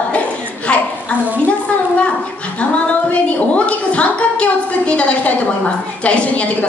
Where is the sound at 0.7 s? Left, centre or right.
Centre.